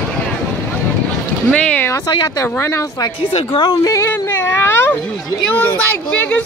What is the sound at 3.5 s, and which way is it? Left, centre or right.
Speech, left.